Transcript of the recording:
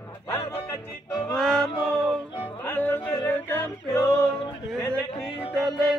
Vamos, Cachito, vamos, vas a ser el campeón. Desde aquí te.